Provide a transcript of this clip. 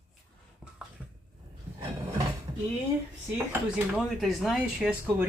І всі, хто зі мною, той знає, що я сковорідку.